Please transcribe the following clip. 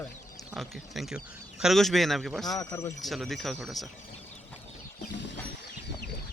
Okay, thank you. खरगोश भी है ना आपके पास? हाँ, खरगोश भी। चलो, दिखाओ थोड़ा सा।